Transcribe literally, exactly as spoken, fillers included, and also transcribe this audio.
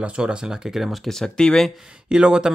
Las horas en las que queremos que se active y luego también.